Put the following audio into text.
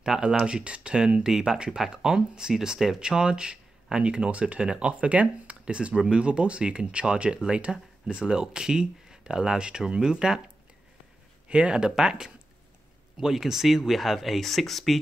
That allows you to turn the battery pack on, see the state of charge, and you can also turn it off again. This is removable, so you can charge it later. And there's a little key that allows you to remove that. Here at the back, what you can see, we have a 6-speed